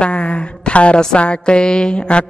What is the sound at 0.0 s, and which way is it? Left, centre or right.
A woman's voice, left.